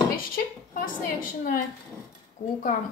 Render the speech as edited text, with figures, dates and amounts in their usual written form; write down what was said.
bišķi pasniegšanai. Kūkām.